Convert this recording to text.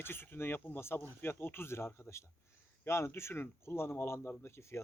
Keçi sütünden yapılma sabunun fiyatı 30 lira arkadaşlar. Yani düşünün kullanım alanlarındaki fiyat.